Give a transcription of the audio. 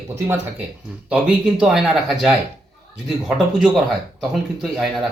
প্রতিমা থাকে তবেই কিন্তু আয়না রাখা যায়। যদি ঘট পুজো করা হয় তখন কিন্তু এই আয়না রাখা।